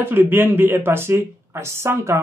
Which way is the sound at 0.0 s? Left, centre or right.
Right.